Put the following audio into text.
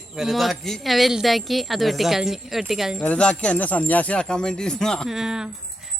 വലുതാക്കി. വലുതാക്കി അത് വെട്ടിക്കളഞ്ഞ് വെട്ടിക്കളഞ്ഞ്. വലുതാക്കി എന്നെ സന്യാസിയാക്കാൻ വേണ്ടി. ആ.